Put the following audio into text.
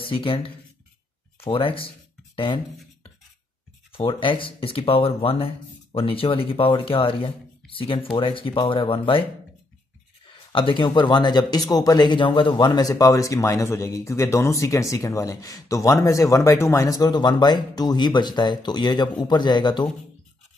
Secant 4x tan 4x, इसकी power 1 है और नीचे वाली की पावर क्या आ रही है, सीकेंट 4x की पावर है 1 बाई। अब देखें ऊपर 1 है, जब इसको ऊपर लेके जाऊंगा तो 1 में से पावर इसकी माइनस हो जाएगी क्योंकि दोनों सीकेंट सीकेंट वाले हैं, तो 1 में से 1/2 माइनस करो तो 1/2 ही बचता है, तो ये जब ऊपर जाएगा तो।